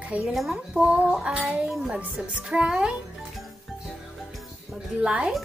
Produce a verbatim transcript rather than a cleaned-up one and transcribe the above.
Kayo naman po ay mag-subscribe, mag-like,